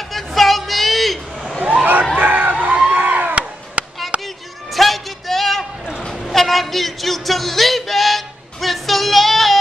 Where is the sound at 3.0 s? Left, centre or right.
Right.